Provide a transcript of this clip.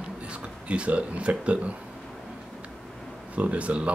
Is infected. So there's a lump.